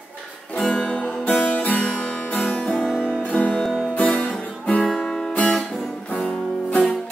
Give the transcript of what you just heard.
(no speech)